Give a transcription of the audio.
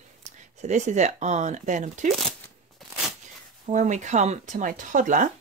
So this is it on bear number 2. When we come to my toddler,